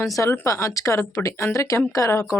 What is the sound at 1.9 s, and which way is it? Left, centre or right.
Speech, left.